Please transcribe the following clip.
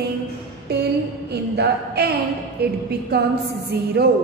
Till in the end it becomes 0.